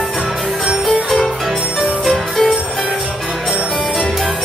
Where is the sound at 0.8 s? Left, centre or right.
Centre.